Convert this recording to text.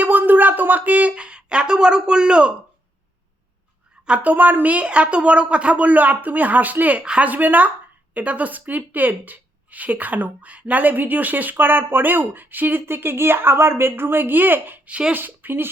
বন্ধুরা তোমাকে এত বড় করলো আর তোমার মেয়ে এত বড় কথা বললো আর তুমি হাসলে, হাসবে না? এটা তো স্ক্রিপ্টেড শেখানো। নালে ভিডিও শেষ করার পরেও সিঁড়ির থেকে গিয়ে আবার বেডরুমে গিয়ে শেষ ফিনিশ।